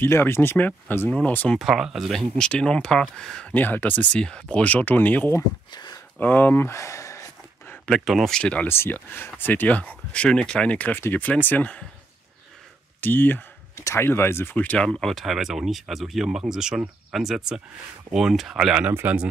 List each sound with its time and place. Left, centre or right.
0.0 s speech: left
1.6 s speech: centre
3.5 s speech: left
5.7 s speech: left
6.1 s speech: left
7.8 s speech: centre
8.4 s speech: centre
8.6 s speech: left
13.0 s a sound: left
13.8 s speech: left
14.6 s speech: centre
14.9 s speech: centre
18.9 s speech: right